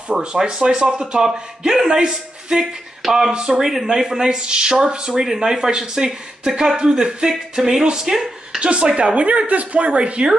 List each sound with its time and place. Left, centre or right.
0.4 s speech: centre
3.5 s speech: centre
8.5 s speech: right